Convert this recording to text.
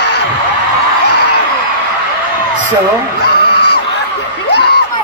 So?